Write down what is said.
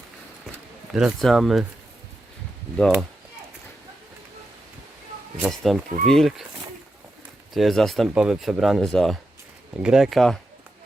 Wracamy do zastępu wilk. Tu jest zastępowy przebrany za Greka.